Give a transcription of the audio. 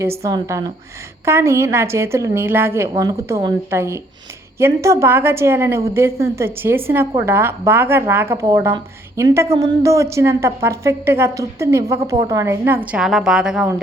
చేస్తూ ఉంటాను. కానీ నా చేతులు నీలాగే వణుకుతూ ఉంటాయి. ఎంతో బాగా చేయాలనే ఉద్దేశంతో చేసినా కూడా బాగా రాకపోవడం, ఇంతకుముందు వచ్చినంత పర్ఫెక్ట్గా తృప్తిని ఇవ్వకపోవడం అనేది నాకు చాలా బాధగా ఉండేది.